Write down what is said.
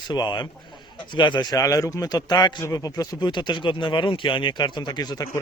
Wysyłałem. Zgadza się, ale róbmy to tak, żeby po prostu były to też godne warunki, a nie karton taki, że ta